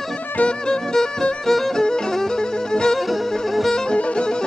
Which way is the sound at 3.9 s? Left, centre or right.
Left.